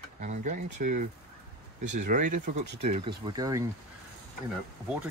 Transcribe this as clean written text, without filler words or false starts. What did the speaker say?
And I'm going to, this is very difficult to do because we're going, you know, water.